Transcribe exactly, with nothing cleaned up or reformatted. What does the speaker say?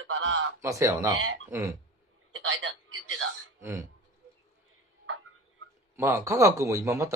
から。まあ、せやわな。ね。うん。って書いてあ言ってた。うん。まあ、科学も今また。